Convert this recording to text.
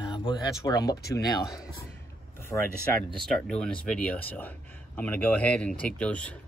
Well, that's what I'm up to now before I decided to start doing this video. So I'm gonna go ahead and take those